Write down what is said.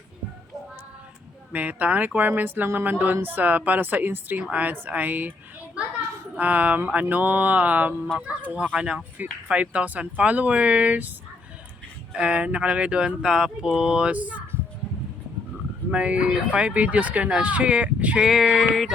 Meta. Ang requirements lang naman doon para sa in-stream ads ay makakuha ka ng 5,000 followers. And nakalagay doon, tapos may 5 videos ka na shared.